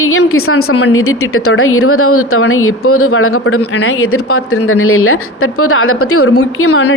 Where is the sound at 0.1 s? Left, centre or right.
Left.